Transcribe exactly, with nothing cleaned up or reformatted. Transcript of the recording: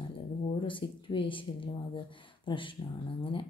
നല്ലത്. ഓരോ സിറ്റുവേഷനിലും അത് പ്രശ്നമാണ്. അങ്ങനെ.